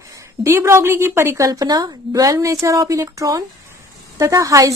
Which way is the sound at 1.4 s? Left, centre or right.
Right.